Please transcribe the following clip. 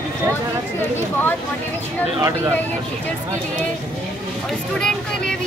बहुत अच्छी लगी, बहुत मोटिवेशनल मूवी है ये टीचर्स के लिए और स्टूडेंट के लिए भी।